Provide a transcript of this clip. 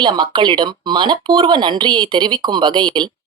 மக்களிடம் மனப்பூர்வ நன்றியை தெரிவிக்கும் வகையில்.